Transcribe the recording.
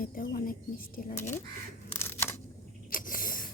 এটাও অনেক মিষ্টি লাগে।